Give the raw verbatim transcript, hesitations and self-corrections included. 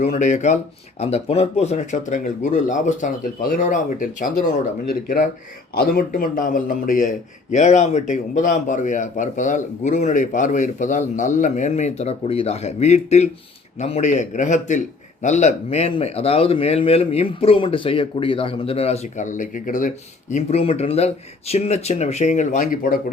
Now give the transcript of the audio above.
குருவனுடைய கால். அந்த புனர்பூச நட்சத்திரங்கள் குரு லாபஸ்தானத்தில் பதினோராம் வீட்டில் சந்திரனோடு அமைந்திருக்கிறார். அது மட்டுமல்லாமல் நம்முடைய ஏழாம் வீட்டை ஒன்பதாம் பார்வையாக பார்ப்பதால், குருவினுடைய பார்வை இருப்பதால் நல்ல மேன்மையை தரக்கூடியதாக, வீட்டில் நம்முடைய கிரகத்தில் நல்ல மேன்மை, அதாவது மேல்மேலும் இம்ப்ரூவ்மெண்ட் செய்யக்கூடியதாக மிதுனராசிக்காரர்களுக்கு இருக்கிறது. இம்ப்ரூவ்மெண்ட் இருந்தால் சின்ன சின்ன விஷயங்கள் வாங்கி போடக்கூடிய.